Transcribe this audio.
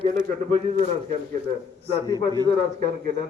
केलं, गटबाजीचं राजकारण केलं, जातीपातीचं राजकारण केलं.